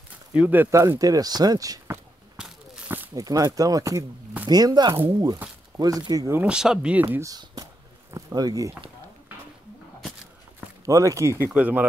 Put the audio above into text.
E o detalhe interessante é que nós estamos aqui dentro da rua, coisa que eu não sabia disso. Olha aqui. Olha aqui que coisa maravilhosa.